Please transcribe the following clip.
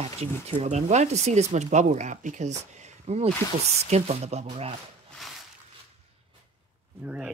Packaging material, but I'm glad to see this much bubble wrap because normally people skimp on the bubble wrap. All right.